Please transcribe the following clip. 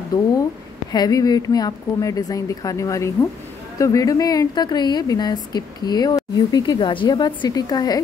दो heavy weight में आपको मैं डिज़ाइन दिखाने वाली हूँ, तो वीडियो में एंड तक रहिए बिना स्किप किए। और यूपी के गाजियाबाद सिटी का है।